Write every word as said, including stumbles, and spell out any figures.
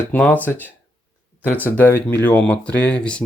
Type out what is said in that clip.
п'ятнадцять, тридцять дев'ять міліома, три.